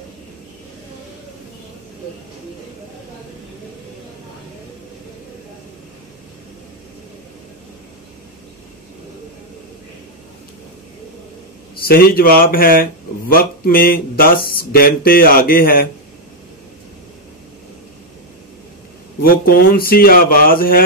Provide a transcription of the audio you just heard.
सही जवाब है वक्त में 10 घंटे आगे है। वो कौन सी आवाज है?